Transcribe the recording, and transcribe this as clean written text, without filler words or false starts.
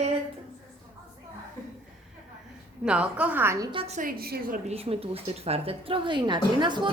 No, kochani, tak sobie dzisiaj zrobiliśmy tłusty czwartek. Trochę inaczej. Na słodko.